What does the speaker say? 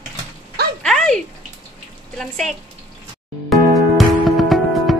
Ay! Ay! Tilamsik.